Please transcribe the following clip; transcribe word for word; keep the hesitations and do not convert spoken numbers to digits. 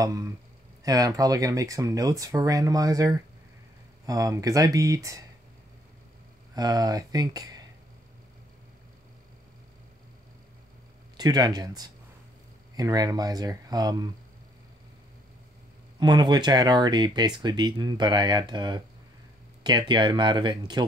Um, and I'm probably gonna make some notes for Randomizer, um, 'cause I beat, uh, I think, two dungeons in Randomizer. Um, one of which I had already basically beaten, but I had to get the item out of it and kill